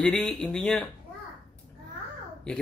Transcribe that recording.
Jadi intinya ya.